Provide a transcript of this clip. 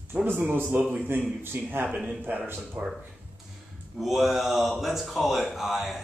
What is the most lovely thing you've seen happen in Patterson Park? Well, let's call it I